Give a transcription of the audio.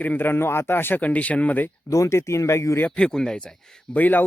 मित्रांनो, आता अशा कंडिशनमध्ये 2 ते 3 बॅग युरिया फेकून द्यायचा आहे. बैल.